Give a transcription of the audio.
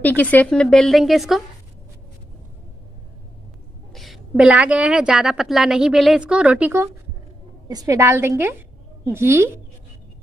रोटी की शेप में बेल देंगे इसको। बेला गया है, ज़्यादा पतला नहीं बेले इसको रोटी को। इस पे डाल देंगे घी।